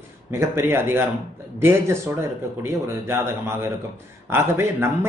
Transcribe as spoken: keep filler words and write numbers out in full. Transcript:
மிகப்பெரிய அதிகாரம் தேஜஸோட இருக்கக்கூடிய ஒரு ஜாதகமாக இருக்கும். ஆகவே நம்மை